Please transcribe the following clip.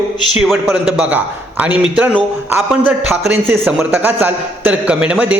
शेवटपर्यंत बघा. आणि मित्रांनो, आपण जर ठाकरेंचे समर्थक असाल तर कमेंटमध्ये.